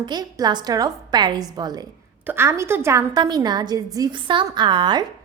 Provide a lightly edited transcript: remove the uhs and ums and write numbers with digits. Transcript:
Plaster of Paris বলে। তো আমি তো জানতামই না যে জিপসাম আর